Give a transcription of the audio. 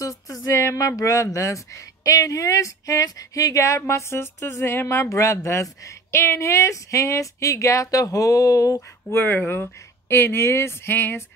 Sisters and my brothers in his hands. He got my sisters and my brothers in his hands. He got the whole world in his hands.